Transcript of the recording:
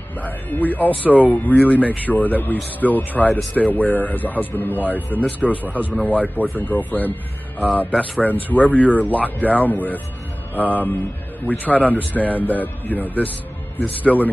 We also really make sure that we still try to stay aware as a husband and wife, and this goes for husband and wife, boyfriend, girlfriend, best friends, whoever you're locked down with. We try to understand that, this is still an